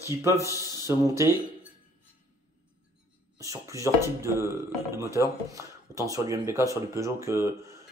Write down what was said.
Qui peuvent se monter sur plusieurs types de moteurs, autant sur du MBK, sur du Peugeot que